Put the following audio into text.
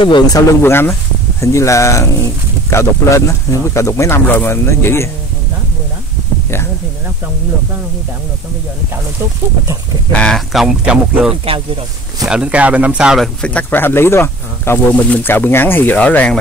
Cái vườn sau lưng vườn anh á, hình như là cạo đục lên á, không biết cạo đục mấy năm rồi mà nó dữ vậy. Đó, vườn đó. Dạ. Thì nó trong lượt đó, nó không cạo lượt đó, bây giờ nó cạo lên tốt tốt. À, trong một lượt cao chưa rồi. Cạo lên cao lên năm sau rồi phải chắc phải hành lý đúng không? Còn vườn mình cạo bị ngắn thì rõ ràng là.